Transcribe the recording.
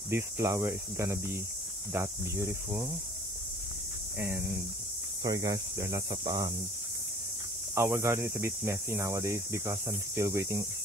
This flower is gonna be that beautiful. And sorry guys, there are lots of our garden is a bit messy nowadays because I'm still waiting.